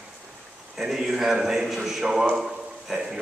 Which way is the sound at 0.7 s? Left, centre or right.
Centre.